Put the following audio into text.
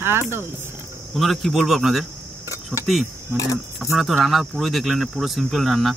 বন্ধুরা কি বলবো আপনাদের, সত্যি মানে আপনারা তো রান্না পুরোই দেখলেন, পুরো সিম্পল রান্না।